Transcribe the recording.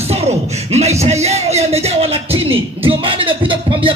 Kasoro, maisha yao yamejawa lakini. Ndio maana nimekuja kukwambia.